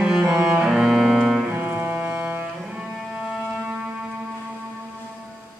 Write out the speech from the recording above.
(no speech)